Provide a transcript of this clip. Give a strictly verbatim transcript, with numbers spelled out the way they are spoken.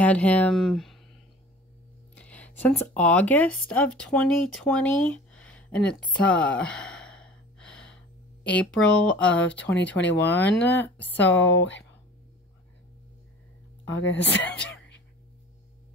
Had him since August of twenty twenty, and it's uh April of twenty twenty-one, so August.